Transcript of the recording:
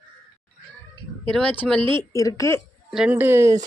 இருவாச்சி மல்லி இருக்குது. ரெண்டு.